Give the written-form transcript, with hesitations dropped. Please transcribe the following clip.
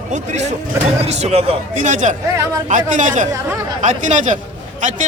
2900, 2900, 3000, আর 3000, আর 3000, আর।